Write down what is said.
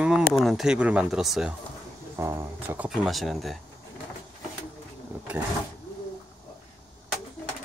신문 보는 테이블을 만들었어요. 저 커피 마시는데 이렇게.